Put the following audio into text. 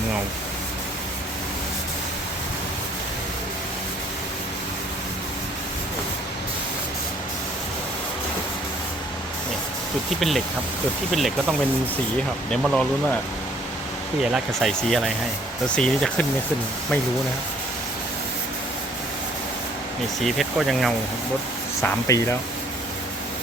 เงา นี่จุดที่เป็นเหล็กครับ จุดที่เป็นเหล็กก็ต้องเป็นสีครับ เดี๋ยวมารอลุ้นว่า ผู้ใหญ่รักจะใส่สีอะไรให้แล้วสีนี้จะขึ้นไม่ขึ้นไม่รู้นะครับ นี่สีเพชรก็ยังเงาครับรถ3 ปีแล้ว